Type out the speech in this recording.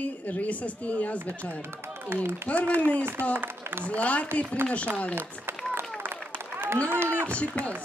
Resasti jazbečar. In prvo mesto Zlati prinašalec. Najlepši pes.